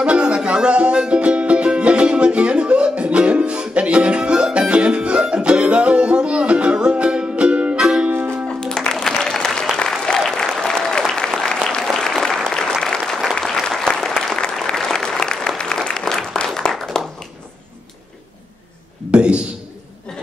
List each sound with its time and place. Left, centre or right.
0.0 s music: right
7.8 s music: centre
8.1 s music: right
8.5 s music: centre
9.0 s applause: centre
16.4 s a sound: centre
19.1 s a sound: right